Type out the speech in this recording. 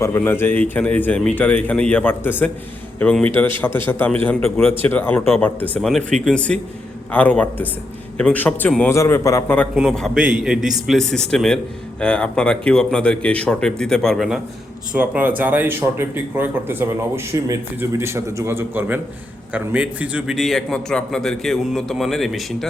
পারবেন না যে এইখানে এই যে মিটারে এখানে ইয়া বাড়তেছে এবং মিটারের সাথে সাথে আমি যখন এটা ঘুরাচ্ছি এটার আলোটাও বাড়তেছে, মানে ফ্রিকোয়েন্সি আরও বাড়তেছে। এবং সবচেয়ে মজার ব্যাপার, আপনারা কোনোভাবেই এই ডিসপ্লে সিস্টেমের আপনারা কেউ আপনাদেরকে শর্টওয়েভ দিতে পারবে না। সো আপনারা যারা এই শর্টওয়েভটি ক্রয় করতে চাবেন অবশ্যই মেডফিজিও বিডির সাথে যোগাযোগ করবেন, কারণ মেডফিজিও বিডি একমাত্র আপনাদেরকে উন্নত মানের এই মেশিনটা।